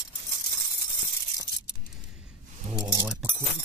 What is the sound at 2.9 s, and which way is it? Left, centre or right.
Speech, centre.